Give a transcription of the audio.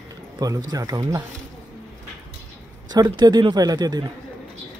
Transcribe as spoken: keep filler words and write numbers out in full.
Volume चाहिँ हटाउनु ल। छोड, त्यो दिनु पहिला, त्यो दिनु।